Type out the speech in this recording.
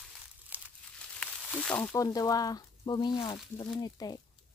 มีสองต้นแต่ว่าบ่มียอด บ่ทันได้แตก